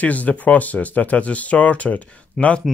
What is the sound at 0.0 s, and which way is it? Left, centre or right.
Speech, left.